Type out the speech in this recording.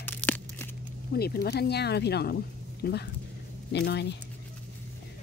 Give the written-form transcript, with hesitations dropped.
ผู้นี้เพิ่นบ่ทันยาวนะพี่น้องนะ เห็นบ่ น้อยๆ นี่